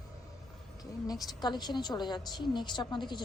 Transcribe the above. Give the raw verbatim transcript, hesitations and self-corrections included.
Next কালেকশনে চলে যাচ্ছি। নেক্সট আপনাদেরকে।